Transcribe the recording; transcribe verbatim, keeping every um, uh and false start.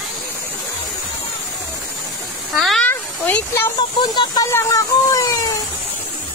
Ha? Wait lang, papunta pa lang ako eh.